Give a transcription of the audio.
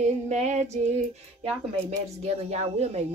Magic. Y'all can make magic together. Y'all will make